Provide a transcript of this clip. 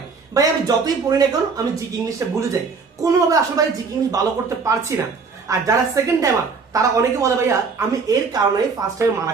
ভাই আমি যতই পড়ি না কেন আমি জিকে ইংলিশটা ভুলে যাই, কোনোভাবে আসলে ভাই জিকে ইংলিশ ভালো করতে পারছি না। আর যারা সেকেন্ড টাইমার তারা অনেকে বলে ভাইয়া আমি এর কারণে ফার্স্ট টাইম মারা।